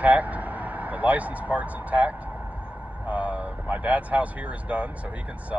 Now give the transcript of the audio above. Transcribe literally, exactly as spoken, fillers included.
Intact. The license part's intact. Uh, my dad's house here is done, so he can sell.